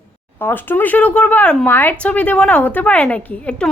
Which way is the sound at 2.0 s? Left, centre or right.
Left.